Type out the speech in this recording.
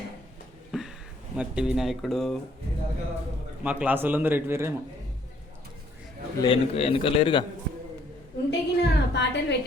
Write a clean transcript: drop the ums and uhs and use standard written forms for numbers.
మట్టి వినాయకుడు. మా క్లాస్ వాళ్ళందరూ ఎటు వేరేమో, లేను వెనుక లేరుగా. ఉంటే గిన పాటలు.